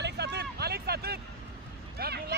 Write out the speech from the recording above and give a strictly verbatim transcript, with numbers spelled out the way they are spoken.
Alex, atât! Alex, atât!